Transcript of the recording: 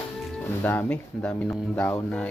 So, ang dami ng dahon na.